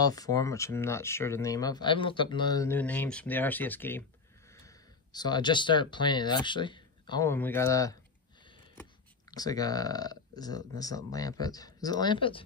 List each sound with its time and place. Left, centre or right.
0.0 s speech: centre
9.3 s speech: centre